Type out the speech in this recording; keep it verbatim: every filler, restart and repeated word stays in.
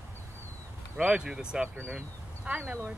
Ride you this afternoon? Aye, my lord.